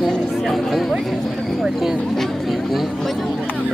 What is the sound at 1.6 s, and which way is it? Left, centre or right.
Speech, centre.